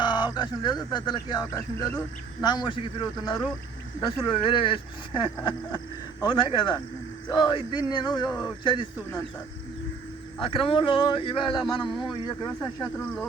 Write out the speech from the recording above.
అవకాశం లేదు, పెద్దలకి అవకాశం లేదు, నామోషికి పెరుగుతున్నారు, డ్రెస్సులు వేరే వేసుకుంటే అవునా కదా. సో దీన్ని నేను ఛేదిస్తూ ఉన్నాను సార్. ఆ క్రమంలో ఈవేళ మనము ఈ యొక్క వ్యవసాయ క్షేత్రంలో.